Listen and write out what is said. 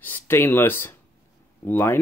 Stainless liner.